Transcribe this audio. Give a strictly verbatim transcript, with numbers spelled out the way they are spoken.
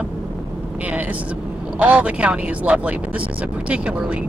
And this is all the county is lovely, but this is a particularly